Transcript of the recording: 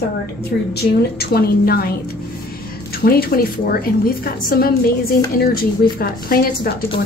3rd through June 29th, 2024, and we've got some amazing energy. We've got planets about to go